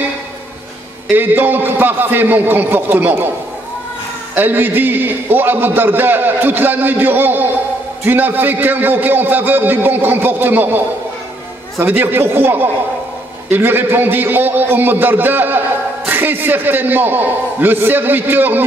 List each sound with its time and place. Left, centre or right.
1.1 s a man's voice: right
4.4 s a man's voice: right
11.8 s a man's voice: right